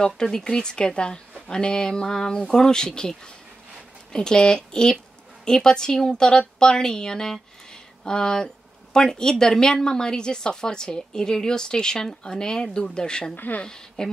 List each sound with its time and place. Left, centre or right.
0.0 s a woman's voice: centre